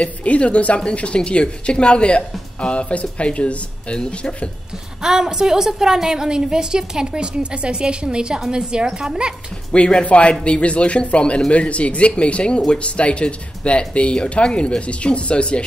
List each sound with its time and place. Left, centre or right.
0.0 s a woman's voice: left
5.0 s a woman's voice: centre
9.7 s a woman's voice: left